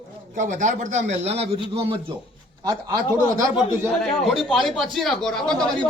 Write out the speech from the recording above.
કે વધારે પડતા મહેલાના વિરુદ્ધમાં મત જો. આ થોડું વધારે પડતું છે, થોડી પાળી પાછી રાખો, રાખો તમારી.